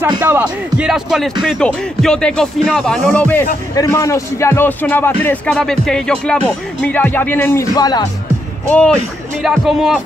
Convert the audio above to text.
Saltaba y eras cual espeto, yo te cocinaba, ¿no lo ves? Hermano, si ya lo sonaba tres cada vez que yo clavo, mira, ya vienen mis balas. Hoy, mira cómo.